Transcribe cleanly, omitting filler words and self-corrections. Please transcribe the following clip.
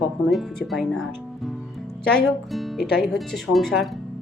কখনোই খুঁজে পাই না আর। যাই হোক, এটাই হচ্ছে সংসার।